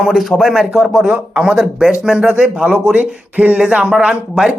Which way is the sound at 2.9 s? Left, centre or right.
Right.